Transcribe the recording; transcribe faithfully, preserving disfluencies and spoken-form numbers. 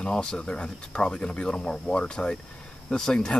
And also, there, I think it's probably gonna be a little more watertight. This thing